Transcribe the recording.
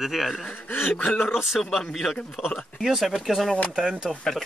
Si vede? Quello rosso è un bambino che vola. Io sai perché sono contento? Perché?